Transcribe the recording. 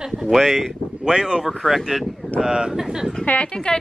Way, way overcorrected. Hey, I think I